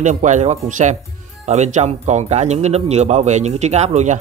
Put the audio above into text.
Em quay cho các bác cùng xem. Và bên trong còn cả những cái nắp nhựa bảo vệ những cái trứng áp luôn nha.